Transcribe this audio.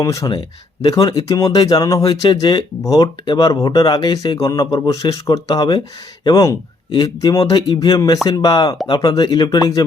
কমিশনে। দেখুন, ইতিমধ্যেই জানানো হয়েছে যে ভোট এবার ভোটের আগেই সেই গণনা পর্ব শেষ করতে হবে এবং ইতিমধ্যে ইভিএম মেশিন বা আপনাদের ইলেকট্রনিক যে